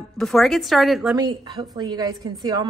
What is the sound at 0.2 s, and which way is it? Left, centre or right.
Speech, centre.